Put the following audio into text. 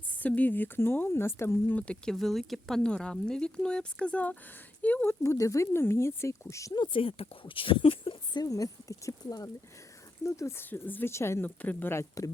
Собі вікно, у нас там, ну, таке велике панорамне вікно, я б сказала. І от буде видно мені цей кущ. Ну, це я так хочу. Це в мене такі плани. Ну, тут, звичайно, прибирати.